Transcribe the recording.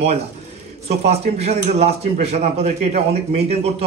ময়লা। So first impression is the last impression. আপনাদেরকে এটা অনেক মেনটেন করতে।